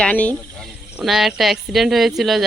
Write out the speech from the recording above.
জানি ওনার একটা অ্যাক্সিডেন্ট হয়েছিল।